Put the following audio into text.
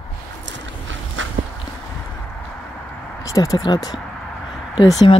Ich dachte gerade, da ist jemand.